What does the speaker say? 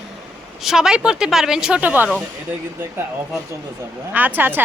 সবাই পড়তে পারবেন, ছোট বড়। এটা কিন্তু একটা অফার চলতেছে আপু, হ্যাঁ? আচ্ছা।